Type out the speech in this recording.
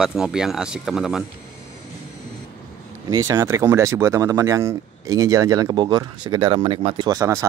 Tempat ngopi yang asik teman-teman. Ini sangat rekomendasi buat teman-teman yang ingin jalan-jalan ke Bogor, sekedar menikmati suasana.